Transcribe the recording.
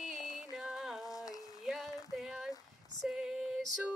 Iial teal see.